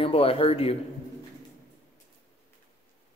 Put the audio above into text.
Campbell, I heard you.